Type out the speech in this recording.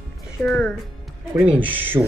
Sure. What do you mean, sure?